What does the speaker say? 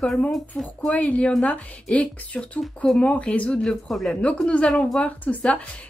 Décollement, pourquoi il y en a et surtout comment résoudre le problème. Donc nous allons voir tout ça.